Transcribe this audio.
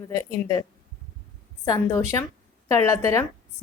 എന്ത്? സന്തോഷം, കള്ളത്തരം.